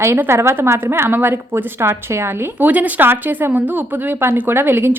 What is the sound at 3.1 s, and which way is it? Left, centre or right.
Speech, right.